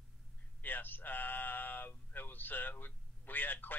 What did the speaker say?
Yes, it was. We had quite.